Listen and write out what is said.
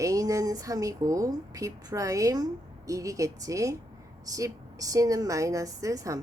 A는 3이고 B prime 1이겠지. C는 마이너스 3.